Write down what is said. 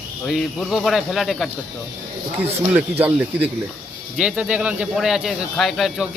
ওই পূর্বপাড়ায় ফ্ল্যাটে কাজ করতো। তো কি শুনলে, কি জানলে, কি দেখলে? যেহেতু দেখলাম যে পড়ে আছে, খায়টা চৌকি।